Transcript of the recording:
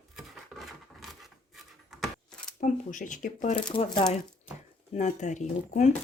Пампушечки перекладаю на тарілку.